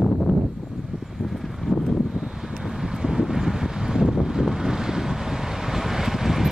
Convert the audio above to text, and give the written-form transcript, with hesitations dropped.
(no speech)